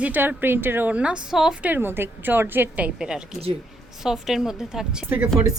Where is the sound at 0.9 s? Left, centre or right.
Right.